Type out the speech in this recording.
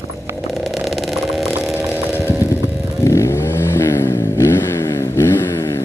(no speech)